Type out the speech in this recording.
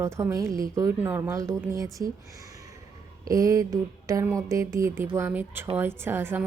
প্রথমে liquid normal দুধ নিয়েছি। এই দুধটার মধ্যে দিয়ে দিব আমি 6 চা চামচ।